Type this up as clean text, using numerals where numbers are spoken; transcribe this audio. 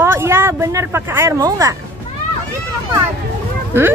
Oh iya bener, pakai air, mau nggak?